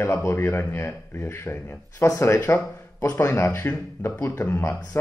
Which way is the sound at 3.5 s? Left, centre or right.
Left.